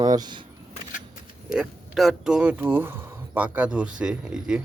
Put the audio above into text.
আর একটা টমেটো পাকা ধরছে, এই যে।